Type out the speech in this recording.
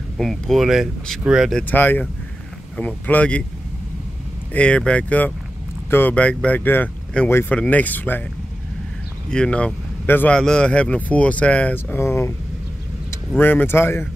I'm going to pull that screw out that tire. I'm going to plug it, air back up, throw it back there, and wait for the next flat. That's why I love having a full size rim and tire.